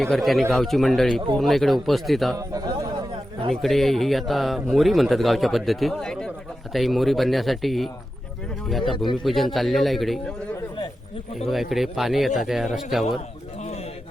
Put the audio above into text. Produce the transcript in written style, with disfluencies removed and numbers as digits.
कार्यकर्ते आणि गावची मंडळी पूर्ण इकडे उपस्थित आहे. आणि इकडे ही आता मोरी म्हणतात गावच्या पद्धतीत. आता ही मोरी बनण्यासाठी ही आता भूमिपूजन चाललेलं आहे इकडे. हे बघा, इकडे पाणी येतात त्या रस्त्यावर.